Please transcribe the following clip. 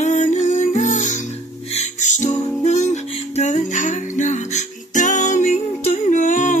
Na gusto ng tadhana, ang daming tanong.